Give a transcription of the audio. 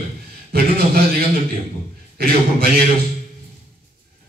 Pero no nos está llegando el tiempo. Queridos compañeros,